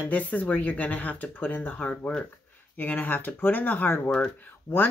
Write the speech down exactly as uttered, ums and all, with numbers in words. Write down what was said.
And this is where you're gonna have to put in the hard work. You're gonna have to put in the hard work. One.